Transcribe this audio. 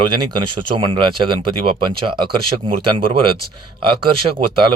सार्वजनिक गणेशोत्सव मंडळाच्या गणपती बाप्पांच्या आकर्षक मूर्त्यांबरोबरच आकर्षक व ताल.